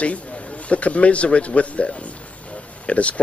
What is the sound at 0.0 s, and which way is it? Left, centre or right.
A man's voice, left.